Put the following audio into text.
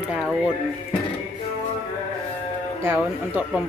Daun untuk.